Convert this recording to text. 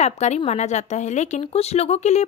लाभकारी माना जाता है, लेकिन कुछ लोगों के लिए।